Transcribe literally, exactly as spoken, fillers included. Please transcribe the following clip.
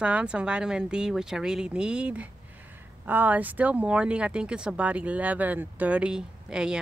Sun, some vitamin D, which I really need. Oh, it's still morning. I think it's about eleven thirty A M.